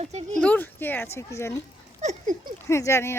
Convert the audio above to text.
দূর কে আছে কি জানি, জানি না।